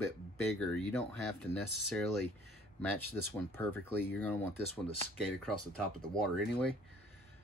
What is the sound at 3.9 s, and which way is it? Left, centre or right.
Speech, right.